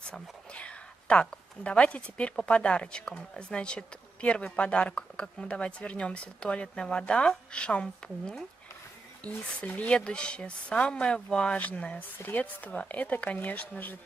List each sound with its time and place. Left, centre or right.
0.5 s whispering: left
1.6 s speech: left
12.0 s speech: left